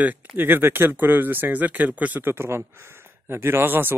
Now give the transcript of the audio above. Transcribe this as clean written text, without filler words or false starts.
Эгерде келип көрөбүз десеңиздер, келип көрсөтө турган бир агасы.